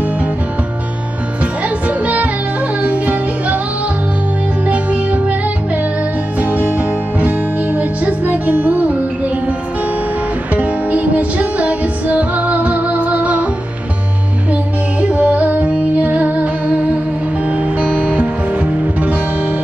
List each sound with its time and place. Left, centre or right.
1.9 s music: right
4.6 s music: right
6.4 s music: right
10.5 s music: right
14.5 s music: right